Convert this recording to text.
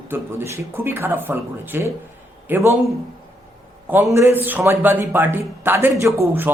উত্তরপ্রদেশে খুবই খারাপ ফল করেছে এবং কংগ্রেস, সমাজবাদী পার্টি তাদের যে কৌশল।